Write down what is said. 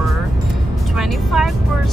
25%